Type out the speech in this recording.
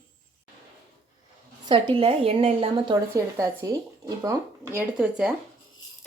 சட்டியில் எண்ணெய் இல்லாமல் தொடச்சி எடுத்தாச்சு. இப்போ எடுத்து வச்ச